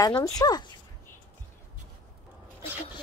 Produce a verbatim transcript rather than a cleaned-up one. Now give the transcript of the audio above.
Random stuff.